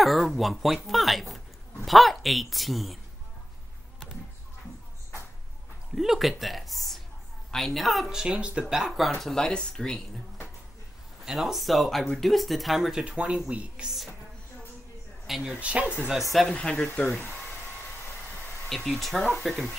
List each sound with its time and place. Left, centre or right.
0.0 s speech: centre
0.8 s a sound: centre
1.9 s speech: centre
5.9 s speech: centre
8.1 s speech: centre
9.2 s speech: centre
11.2 s speech: centre
13.0 s speech: centre
15.2 s speech: centre
15.6 s speech: right
16.1 s speech: centre
16.8 s speech: centre
18.9 s speech: centre